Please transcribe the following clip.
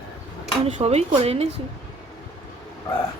মানে সবই করে এনেছি।